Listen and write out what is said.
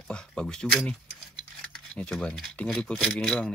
Wah, bagus juga nih. Ini coba nih, tinggal diputar gini doang nih.